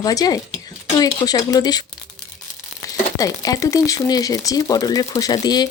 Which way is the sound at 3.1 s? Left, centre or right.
Centre.